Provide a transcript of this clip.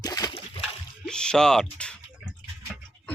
60।